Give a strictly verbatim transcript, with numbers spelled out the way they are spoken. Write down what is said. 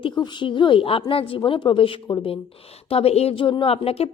খুব শীঘ্রই আপনার জীবনে প্রবেশ করবেন, তবে এর জন্য আপনাকে।